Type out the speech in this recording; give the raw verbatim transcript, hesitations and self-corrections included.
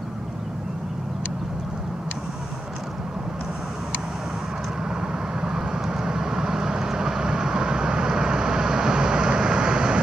(no speech)